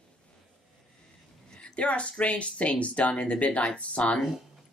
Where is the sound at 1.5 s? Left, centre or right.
Left.